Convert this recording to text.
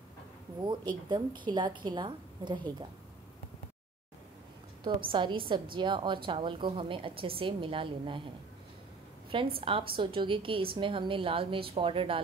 वो एकदम खिला खिला रहेगा। तो अब सारी सब्जियां और चावल को हमें अच्छे से मिला लेना है। फ्रेंड्स, आप सोचोगे कि इसमें हमने लाल मिर्च पाउडर डाला।